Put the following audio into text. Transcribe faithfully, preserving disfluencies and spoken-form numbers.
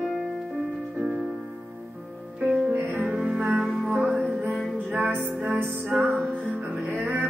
Am I more than just the sum of every